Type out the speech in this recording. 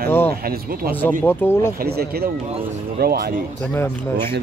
هنظبطه. هنظبطه لك. هنخليه زي كده ونروق عليه. تمام ماشي.